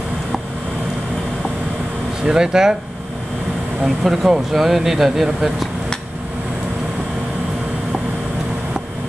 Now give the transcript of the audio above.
See like that? And put it cold. So you need a little bit.